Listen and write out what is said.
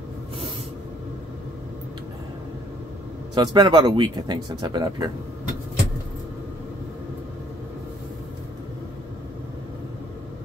So it's been about a week, I think, since I've been up here.